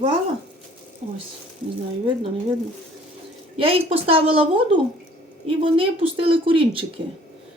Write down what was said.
Ось, не знаю, видно, не видно. Я їх поставила в воду, і вони пустили корінчики.